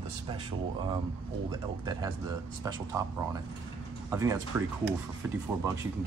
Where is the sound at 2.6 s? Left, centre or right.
Centre.